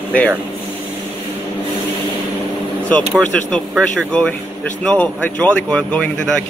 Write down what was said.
There. So of course there's no pressure going, there's no hydraulic oil going into the